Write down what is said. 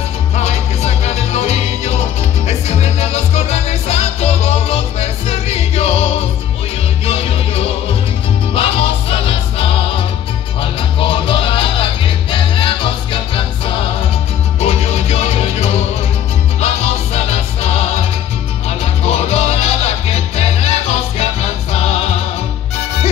Hay que sacar el novillo, encierren a los corrales a todos los becerrillos. Uy, uy, uy, uy, uy, vamos al azar, a la colorada que tenemos que alcanzar. Uy, uy, uy, uy, uy, vamos al azar, a la colorada que tenemos que alcanzar.